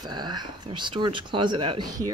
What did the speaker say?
Their storage closet out here.